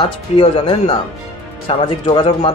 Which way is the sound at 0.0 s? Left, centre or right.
Left.